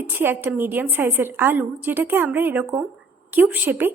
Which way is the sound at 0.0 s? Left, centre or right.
Centre.